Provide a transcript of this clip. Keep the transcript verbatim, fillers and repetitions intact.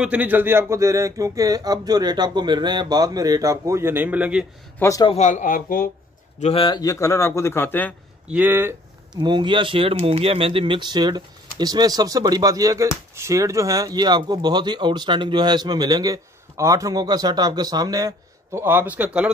इतनी जल्दी आपको दे रहे हैं क्योंकि अब जो रेट आपको मिल रहे हैं, बाद में रेट आपको ये नहीं मिलेंगी। First of all आपको जो है ये कलर आपको दिखाते हैं। ये मूंगिया शेड, मूंगिया मेहंदी मिक्स शेड। इसमें सबसे बड़ी बात यह है कि शेड जो है ये आपको बहुत ही आउटस्टैंडिंग जो है इसमें मिलेंगे। आठ रंगों का सेट आपके सामने है, तो आप इसके कलर।